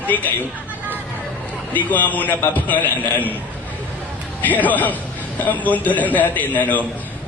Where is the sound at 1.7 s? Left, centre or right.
Left.